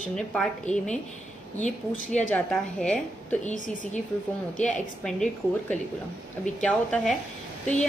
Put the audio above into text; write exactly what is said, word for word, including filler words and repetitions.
में part A में ये पूछ लिया जाता है। तो ई सी सी की फुल फॉर्म होती है expanded core curriculum. अभी क्या होता है, तो ये।